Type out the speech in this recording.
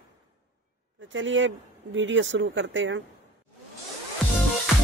तो चलिए वीडियो शुरू करते हैं।